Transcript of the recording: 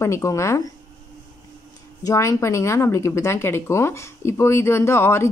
பண்ணிக்கோங்க. ஜாயின் பண்ணிங்கன்னா நம்மளுக்கு இப்படி தான் கிடைக்கும். இப்போது இது வந்து.